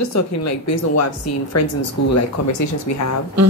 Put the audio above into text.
Just talking like based on what I've seen, friends in school, like conversations we have.